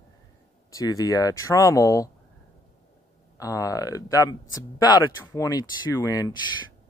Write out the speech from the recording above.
To the trommel, that's about a 22-inch.